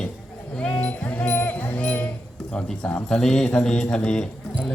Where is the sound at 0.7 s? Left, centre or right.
Left.